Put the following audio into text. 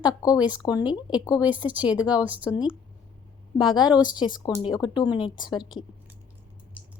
తక్కువ వేసుకోండి, ఎక్కువ వేస్తే చేదుగా వస్తుంది. బాగా రోస్ట్ చేసుకోండి ఒక 2 మినిట్స్ వరకు.